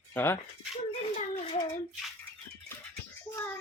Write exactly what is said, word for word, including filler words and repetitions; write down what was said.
হ্যাঁ। কোনদিন বাংলা।